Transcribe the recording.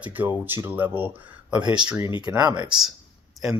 To go to the level of history and economics. And